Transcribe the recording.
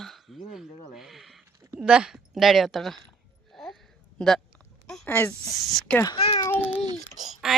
దా, daddy వస్తాడు దా.